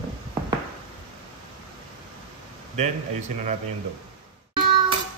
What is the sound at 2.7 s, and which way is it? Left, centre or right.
Speech, centre.